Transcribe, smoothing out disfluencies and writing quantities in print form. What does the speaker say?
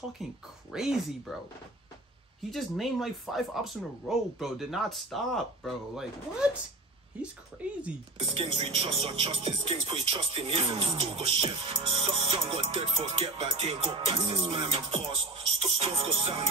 Fucking crazy, bro. He just named like 5 ops in a row, bro. Did not stop, bro. Like, what? He's crazy. Skins we trust, I trust his skins, put his trust in his, and he still got shit. Son got dead for get back, they ain't got back since my man passed. Stuff got sound.